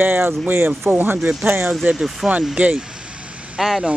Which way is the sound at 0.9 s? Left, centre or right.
Right.